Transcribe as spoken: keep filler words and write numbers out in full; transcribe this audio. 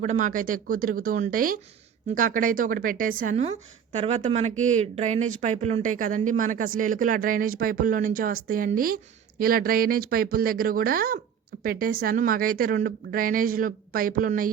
కూడా మాకైతే ఎక్కువ తిరుగుతూ ఉంటాయి. ఇంకా అక్కడైతే ఒకటి పెట్టేశాను. తర్వాత మనకి డ్రైనేజ్ పైపులు ఉంటాయి కదండి, మనకు అసలు ఎలుకలు ఆ డ్రైనేజ్ పైపుల్లో నుంచే వస్తాయండి. ఇలా డ్రైనేజ్ పైపుల దగ్గర కూడా పెట్టేశాను. మాకైతే రెండు డ్రైనేజ్లు పైపులు ఉన్నాయి.